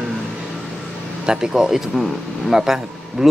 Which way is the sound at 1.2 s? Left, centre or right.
Centre.